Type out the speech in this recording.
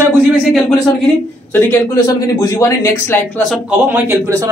বুজি পাইছে কেলকুলেশ্যনখিনি? যদি কেলকুলেশ্যনখিনি বুজি পোৱা নাই, নেক্সট লাইভ ক্লাছত ক'ব, মই কেলকুলেশ্যন।